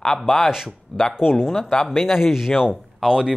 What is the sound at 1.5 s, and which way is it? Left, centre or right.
Speech, centre.